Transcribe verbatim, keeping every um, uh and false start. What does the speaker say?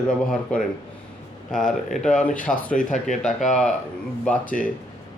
ব্যবহার করেন। আর এটা অনেক সাশ্রয়ী থাকে, টাকা বাঁচে।